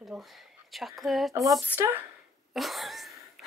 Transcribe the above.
Little chocolates. A lobster.